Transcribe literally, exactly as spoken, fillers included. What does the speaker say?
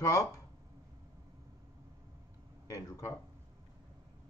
Copp. Andrew Copp.